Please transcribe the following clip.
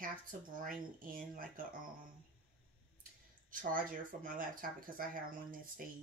Have to bring in like a charger for my laptop because I have one that stays.